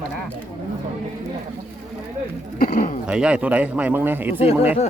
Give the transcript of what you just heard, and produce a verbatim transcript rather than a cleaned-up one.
ใส่ใหญ่ตัวใดไม่มึงเนี่ย FC มึงเนี่ย